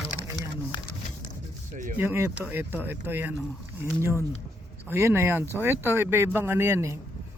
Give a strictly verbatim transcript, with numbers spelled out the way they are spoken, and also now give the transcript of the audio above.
Ayan oh. Yung ito, ito, ito, yan oh. Yun yun. So, yun na yan. So, ito, iba-ibang ano yan eh.